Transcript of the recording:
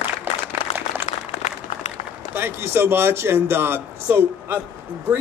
Thank you so much. And so I